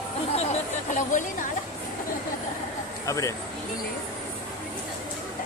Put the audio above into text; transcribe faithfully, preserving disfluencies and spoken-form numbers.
Kalau boleh nak lah. Apa dia? Boleh.